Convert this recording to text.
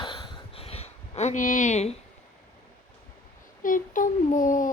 아니, 일단 뭐.